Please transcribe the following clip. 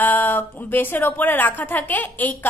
বেসের ওপরে রাখা থাকে। এই।